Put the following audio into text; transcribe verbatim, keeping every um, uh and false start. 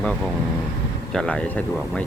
ก็คงจะไหลสะดวกไม่